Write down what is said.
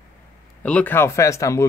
And look how fast I'm moving.